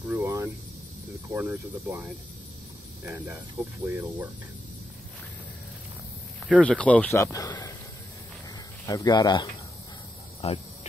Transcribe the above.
Screw on to the corners of the blind, and hopefully it'll work. Here's a close-up. I've got a